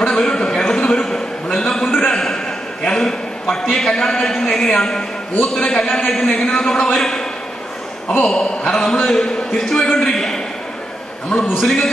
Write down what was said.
ഇവിടെ വരും കേട്ടോ, കേരളത്തിൽ വരും. നമ്മളെല്ലാം കൊണ്ടുവരാണ്. കേരളത്തിൽ പട്ടിയെ കല്യാണം കഴിക്കുന്നത് എങ്ങനെയാണ്, പോത്തിനെ കല്യാണം കഴിക്കുന്നത് എങ്ങനെയാണെന്നൊക്കെ ഇവിടെ വരും. അപ്പോ കാരണം നമ്മൾ തിരിച്ചു പോയിക്കൊണ്ടിരിക്കുക. നമ്മൾ മുസ്ലിങ്ങൾക്ക്.